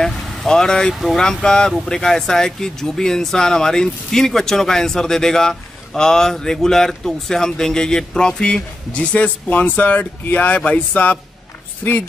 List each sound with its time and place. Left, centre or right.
0.0 s a woman's voice: centre; by 12.0 s left